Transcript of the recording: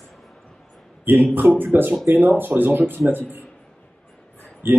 Il y a une préoccupation énorme sur les enjeux climatiques. Il y a